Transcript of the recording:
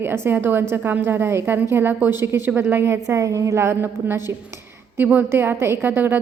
असं ह्या दोघांचं काम झालं आहे, कारण की ह्याला कौशिकीशी बदला घ्यायचा आहे, ह्याला अन्नपूर्णाशी. ती बोलते आता एका दगडात.